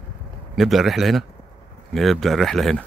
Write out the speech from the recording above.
نبدأ الرحلة هنا، نبدأ الرحلة هنا.